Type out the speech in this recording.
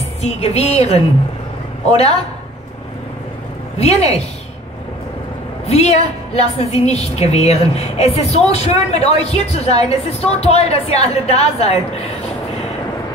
Sie gewähren, oder? Wir nicht. Wir lassen sie nicht gewähren. Es ist so schön, mit euch hier zu sein. Es ist so toll, dass ihr alle da seid.